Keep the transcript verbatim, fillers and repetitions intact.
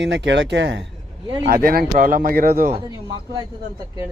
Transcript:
ನಿನ್ನ ಕೇಳಕ್ಕೆ? ಹೇಳಿ. ಅದೇ ನಂಗೆ ಪ್ರಾಬ್ಲಮ್ ಆಗಿರೋದು. ಅದೇ ನೀವು ಮಕ್ಳಾಯ್ತದಂತ ಕೇಳಿ.